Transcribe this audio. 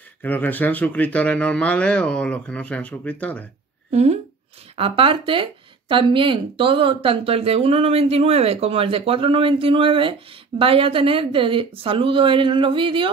Que los que sean suscriptores normales o los que no sean suscriptores. Aparte, también todo, tanto el de 1,99 como el de 4,99, vaya a tener de saludos en los vídeos.